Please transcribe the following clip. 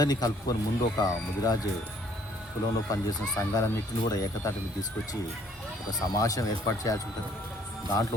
అందరినీ కలుపుకొని ముందు ఒక ముదిరాజ్ కులంలో పనిచేసిన సంఘాలన్నింటినీ కూడా ఏకతాటి మీద తీసుకొచ్చి ఒక సమావేశం ఏర్పాటు చేయాల్సి ఉంటుంది. దాంట్లో.